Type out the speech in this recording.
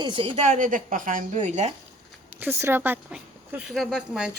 Neyse idare edek bakayım böyle. Kusura bakmayın. Kusura bakmayın.